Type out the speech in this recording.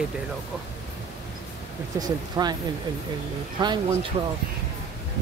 Loco. Este es el Prime, el Prime 112.